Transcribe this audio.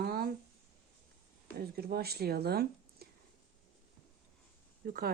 Özgür başlayalım. Yukarı.